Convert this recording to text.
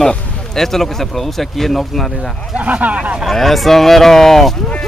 Esto es lo que se produce aquí en Oxnard, era. Eso, mero.